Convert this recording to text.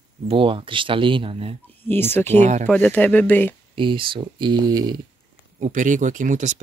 Boa, cristalina, né? Isso aqui clara. Pode até beber. Isso, e o perigo é que muitas